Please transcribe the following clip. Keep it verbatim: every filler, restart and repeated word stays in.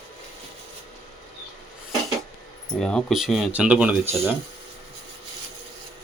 Yeah, కొంచెం చింతపండు తెచ్చాగా.